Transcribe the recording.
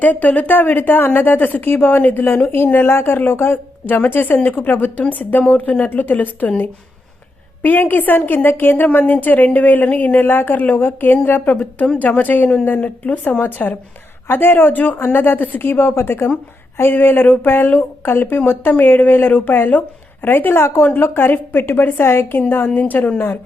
అయితే తొలుత విడత అన్నదాత సుఖీభవ నిధులను ఈ నెలాఖరులోగా జమ చేసేందుకు ప్రభుత్వం సిద్ధమవుతున్నట్లు తెలుస్తుంది. పీఎం కిసాన్ కింద కేంద్రం అందించే 2000ను ఈ నెలాఖరులోగా కేంద్ర ప్రభుత్వం జమ చేయనుందన్నట్లు సమాచారం. అదే రోజు అన్నదాత సుఖీభవ పథకం 5,000 రూపాయలు కలిపి మొత్తం 7,000 రూపాయలు రైతుల అకౌంట్లో ఖరీఫ్ పెట్టుబడి సాయం కింద అందించనున్నారు.